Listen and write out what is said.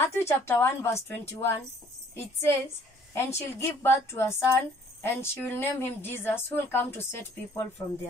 Matthew chapter 1 verse 21, it says, "And she'll give birth to a son, and she will name him Jesus, who will come to set people from their